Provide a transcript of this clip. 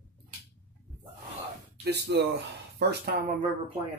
This is the first time I'm ever playing.